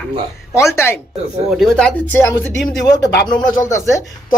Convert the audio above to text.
না। All time. ও ডিমে তা দিচ্ছে, আমি হচ্ছে ডিম দিব, একটা ভাবনা আমরা চলতেছে। তো।